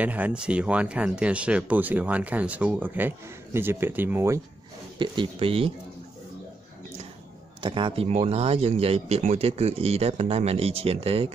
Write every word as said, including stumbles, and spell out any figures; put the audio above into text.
很喜欢看电视，不喜欢看书。 OK នេះជាពាក្យទីមួយ។ ពាក្យទីពីរ តកាលពីមុនហើយយើងនិយាយពាក្យមួយទៀតគឺ e ដែរ ប៉ុន្តែមិនមែន e ឈានទេ។